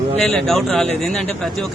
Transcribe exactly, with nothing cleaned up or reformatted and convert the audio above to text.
లేదు, డౌట్ రాలేదు. ఏంటంటే ప్రతి ఒక్క.